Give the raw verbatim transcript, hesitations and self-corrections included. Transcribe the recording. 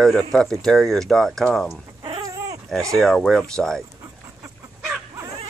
Go to puppy terriers dot com and see our website.